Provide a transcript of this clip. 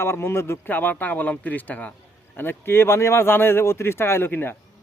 আবার মনের দুঃখে আবার টাকা বললাম 30 টাকা। মানে কে বানিয়ে আমার জানে যে ও 30 টাকা এলো কিনা।